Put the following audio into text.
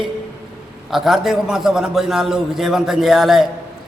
ఆ కార్తీక మాస వనభోజనాలు విజయవంతం చేయాలి.